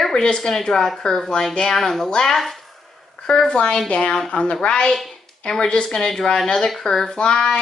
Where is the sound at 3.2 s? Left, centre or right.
Centre.